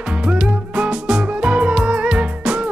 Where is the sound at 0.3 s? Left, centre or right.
Centre.